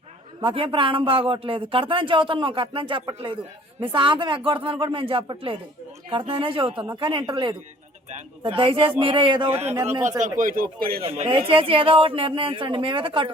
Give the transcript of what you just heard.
మాకేం ప్రాణం బాగోట్లేదు. కడతానని చెబుతున్నాం, కట్టనని చెప్పట్లేదు. మీ శాంతం ఎగ్గొడతామని కూడా మేము చెప్పట్లేదు, కడతానే చెబుతున్నాం, కానీ వింటలేదు. దయచేసి మీరే ఏదో ఒకటి నిర్ణయించండి. దయచేసి ఏదో ఒకటి నిర్ణయించండి. మేమైతే కట్టు.